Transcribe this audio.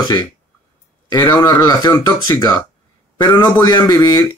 Era una relación tóxica, pero no podían vivir.